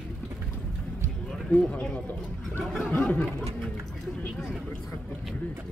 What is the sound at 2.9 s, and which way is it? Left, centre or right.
Speech, left.